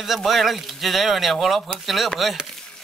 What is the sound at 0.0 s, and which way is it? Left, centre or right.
Speech, centre.